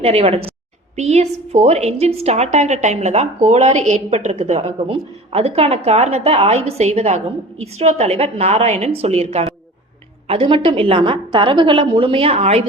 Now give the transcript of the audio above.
நிறைவடைஞ்சு. PS4 engine start ஆகிற டைம்ல தான் கோளாறு ஏற்பட்டிருக்கிறதாகவும் அதுக்கான காரணத்தை ஆய்வு செய்வதாகவும் இஸ்ரோ தலைவர் நாராயணன் சொல்லியிருக்காங்க. அது மட்டும் இல்லாம தரவுகளை முழுமையா ஆய்வு